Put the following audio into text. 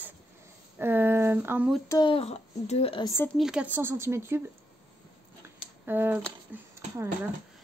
Un moteur de 7400 cm3. Oh là là.